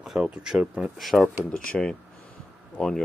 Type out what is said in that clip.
How to sharpen the chain on your